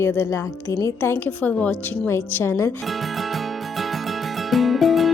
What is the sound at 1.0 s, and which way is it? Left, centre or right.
A woman's voice, left.